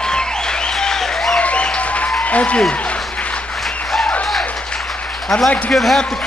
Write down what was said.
Thank you. I'd like to give half the